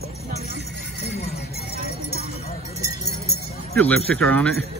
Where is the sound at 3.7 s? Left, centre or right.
Centre.